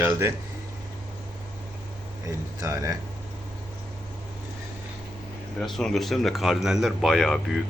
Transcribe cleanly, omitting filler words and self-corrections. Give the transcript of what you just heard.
Geldi. 50 tane. Biraz sonra göstereyim de kardinaller bayağı büyük.